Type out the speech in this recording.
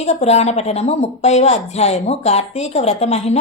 పురాణ పఠనము 30వ అధ్యాయము కార్తీక వ్రత మహిమ.